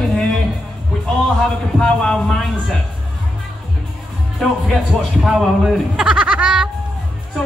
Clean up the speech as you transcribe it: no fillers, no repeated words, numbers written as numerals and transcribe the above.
In here, we all have a Kapowow mindset. Don't forget to watch Kapowow Learning. So